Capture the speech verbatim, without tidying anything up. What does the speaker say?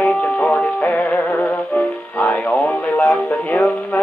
And tore his hair. I only laughed at him.